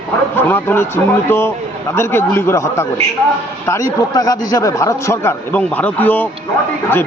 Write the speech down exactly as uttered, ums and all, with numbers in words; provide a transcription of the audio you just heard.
সনাতনী চিহ্নিত তাদেরকে গুলি করে হত্যা করে। তারই প্রত্যাঘাত হিসাবে ভারত সরকার এবং ভারতীয় যে।